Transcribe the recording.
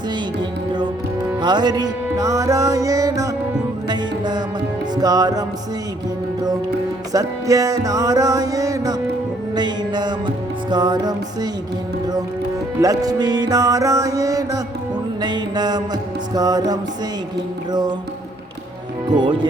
செய்கின்றோம். ஹரி நாராயணா உன்னை நமஸ்காரம் செய்கின்றோம். சத்ய நாராயணா உன்னை நமஸ்காரம் செய்கின்றோம். லக்ஷ்மி நாராயணா உன்னை நமஸ்காரம் செய்கின்றோம். கோயில்.